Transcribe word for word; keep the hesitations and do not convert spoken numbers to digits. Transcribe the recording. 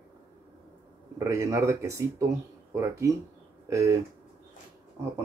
Rellenar de quesito por aquí. Eh, vamos a poner.